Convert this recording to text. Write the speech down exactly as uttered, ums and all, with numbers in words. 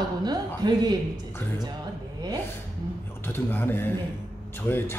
하고는 별개의 문제죠. 그래요? 그죠? 네. 음. 어떻든 간에 네. 저의.